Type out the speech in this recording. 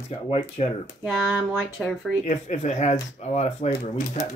It's got white cheddar. Yeah, I'm a white cheddar freak. If it has a lot of flavor. We just happen